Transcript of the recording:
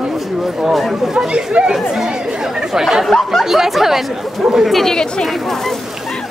You guys coming? Did you get to take your